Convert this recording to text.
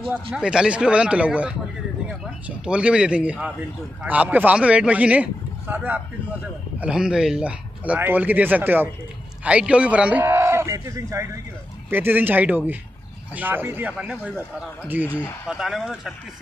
45 kilo वजन तुला हुआ है। अच्छा, तोल के भी दे देंगे। हाँ बिल्कुल। आपके फार्म पे वेट मशीन है? सब है आपकी दुआ से भाई। अल्हम्दुलिल्लाह, मतलब तोल के दे सकते हो आप। हाइट क्या होगी फरहान भाई? 35 इंच हाइट होगी। 35 इंच हाइट होगी। नापी थी अपन ने, वही बता रहा हूँ। जी जी। बताने को तो 36।